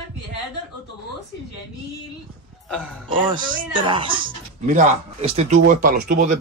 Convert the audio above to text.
في هذا الأوتوبوس الجميل. ¡Ostras! Mira, este tubo es para los tubos de